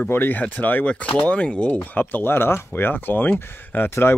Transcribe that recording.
Everybody, today we're climbing, whoa, up the ladder. We are climbing. Today